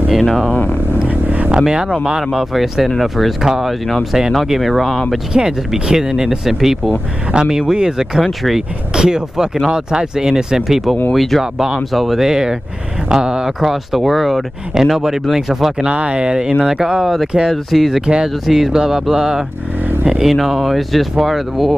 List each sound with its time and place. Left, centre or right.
0.1 s speech: centre
1.0 s vehicle: right
1.6 s speech: centre
5.3 s speech: centre
8.2 s speech: centre
8.9 s speech: centre
11.1 s speech: centre
15.9 s speech: right; by 18.0 s centre
18.0 s speech: centre